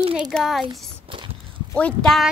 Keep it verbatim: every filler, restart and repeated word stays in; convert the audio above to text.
Bine, guys. Uitați.